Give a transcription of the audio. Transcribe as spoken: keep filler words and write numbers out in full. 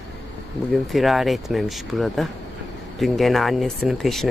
Bugün firar etmemiş burada. Dün gene annesinin peşine.